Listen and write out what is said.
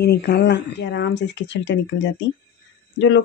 निकालना, आराम से इसके छिलटे निकल जाती। जो लोग।